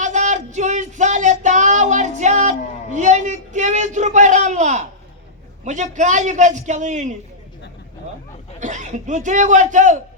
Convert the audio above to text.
2024 साल, 10 वर्षात यांनी 23 रुपये रामला, म्हणजे काय विकास केला यांनी? दुसरी गोष्ट.